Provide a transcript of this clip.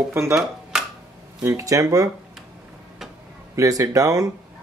Open the ink chamber, place it down.